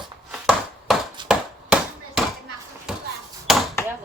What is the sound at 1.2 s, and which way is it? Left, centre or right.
Chop, centre.